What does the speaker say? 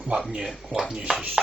Ładnie, ładnie się.